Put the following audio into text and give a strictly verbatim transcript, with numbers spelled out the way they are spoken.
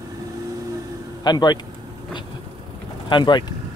Handbrake. Handbrake.